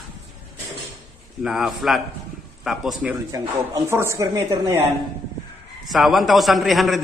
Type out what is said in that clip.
Na flat. Tapos meron siyang cove. Ang 4 square meter na yan, sa 1,300.